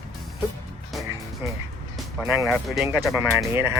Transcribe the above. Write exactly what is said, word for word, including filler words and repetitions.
ปึ๊บ นี่ พอนั่งแล้ว feeling ก็จะประมาณนี้นะฮะ